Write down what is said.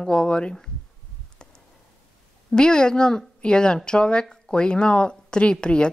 Govori. Bio jednom jedan čovek koji je imao tri prijatelja.